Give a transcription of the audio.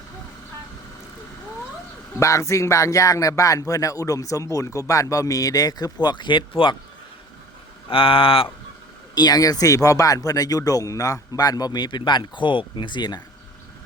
บางสิ่งบางอย่างนะบ้านเพิ่นนะอุดมสมบูรณ์กว่าบ้านบ่มีเด้ คือพวกเห็ดพวกอีหยังจังซี่ เพราะบ้านเพิ่นน่ะอยู่ดงเนาะ บ้านบ่มีเป็นบ้านโคกจังซี่น่ะ